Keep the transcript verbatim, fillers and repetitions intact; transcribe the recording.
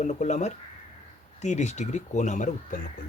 করলো আমার তিরিশ ডিগ্রি কোণ আমার উৎপন্ন করলো।